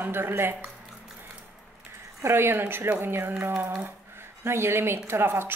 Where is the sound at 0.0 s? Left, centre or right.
Right.